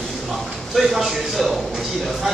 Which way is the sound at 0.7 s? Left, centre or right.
Centre.